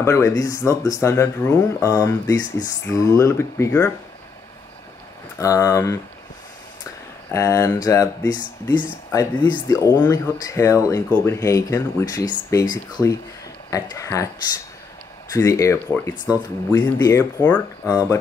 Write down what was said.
By the way, this is not the standard room. This is a little bit bigger. And this is the only hotel in Copenhagen which is basically attached to the airport. It's not within the airport, but